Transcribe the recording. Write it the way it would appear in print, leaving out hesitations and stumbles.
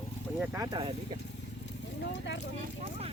પણ અહીંયા કાંટા હે દીકા.